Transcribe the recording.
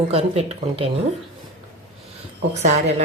కానీ పెట్టుకుంటేని ఒకసారి ఎలా.